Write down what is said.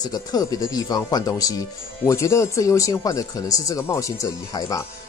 这个特别的地方换东西。我觉得最优先换的可能是这个冒险者遗骸吧。